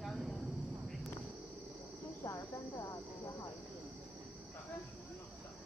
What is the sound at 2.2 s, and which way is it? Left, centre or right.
Cricket, left.